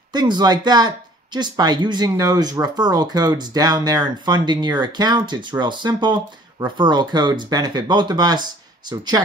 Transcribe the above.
things like that, just by using those referral codes down there and funding your account. It's real simple. Referral codes benefit both of us, so check